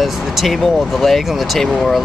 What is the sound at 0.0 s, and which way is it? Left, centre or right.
Speech, centre.